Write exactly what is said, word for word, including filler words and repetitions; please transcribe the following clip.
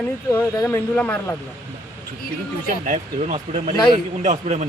आणि अ, त्याच्या मेंदूला मार लागला. तिथून ट्युशन डायरेक्ट हॉस्पिटलमध्ये नाही. की कोणत्या हॉस्पिटलमध्ये?